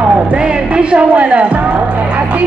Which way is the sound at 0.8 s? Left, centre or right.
Right.